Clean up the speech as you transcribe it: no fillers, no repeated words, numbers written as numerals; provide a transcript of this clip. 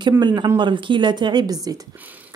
نكمل نعمر الكيله تاعي بالزيت.